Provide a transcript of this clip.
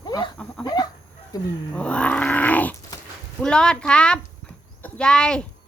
เอาเอาเอา ว้าย บุญรอดครับ ยาย